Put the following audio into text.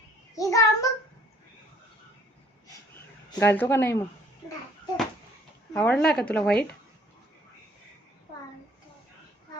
घालतो का नाही मग? आवडला का तुला व्हाईट?